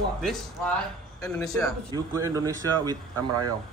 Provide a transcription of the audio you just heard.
This? Why? Indonesia. You go Indonesia with Amrayong.